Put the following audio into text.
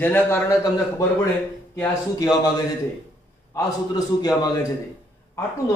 જેના કારણે તમને ખબર પડે કે આ શું કહેવા માંગે છે તે, આ સૂત્ર શું કહેવા માંગે છે તે. આટલું.